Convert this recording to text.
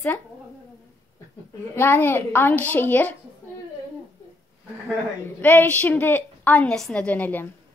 Yani hangi şehir? Ve şimdi annesine dönelim.